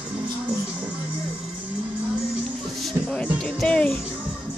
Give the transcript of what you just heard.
23.